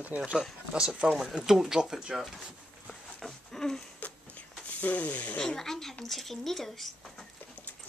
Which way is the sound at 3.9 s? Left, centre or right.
Left.